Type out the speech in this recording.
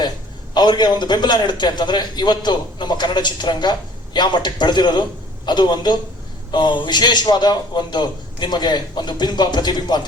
ಅವ್ರಿಗೆ ಒಂದು ಬೆಂಬಲ ನೀಡುತ್ತೆ ಅಂತಂದ್ರೆ, ಇವತ್ತು ನಮ್ಮ ಕನ್ನಡ ಚಿತ್ರರಂಗ ಯಾವ ಮಟ್ಟಕ್ಕೆ ಬೆಳೆದಿರೋದು, ಅದು ಒಂದು ವಿಶೇಷವಾದ ಒಂದು ನಿಮಗೆ ಒಂದು ಬಿಂಬ ಪ್ರತಿಬಿಂಬ ಅಂತ.